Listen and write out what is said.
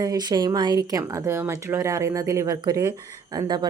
ഷെയിമായിരിക്കാം അത് മറ്റുള്ളവർ അറിയുന്നതിൽ ഇവർക്കൊരു എന്താ.